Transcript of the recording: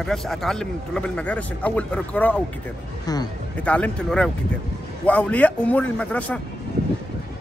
المدرسة اتعلم من طلاب المدارس الأول القراءة والكتابة. اتعلمت القراءة والكتابة، وأولياء أمور المدرسة.